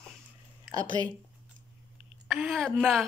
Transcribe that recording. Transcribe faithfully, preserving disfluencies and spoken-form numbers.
Après. Ah, ma.